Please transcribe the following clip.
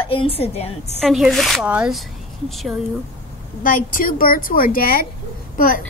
Incidents. And here's the claws. I can show you. Like two birds were dead, but